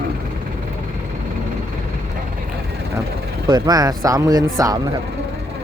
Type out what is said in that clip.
ครับเปิดมา33,000นะครับ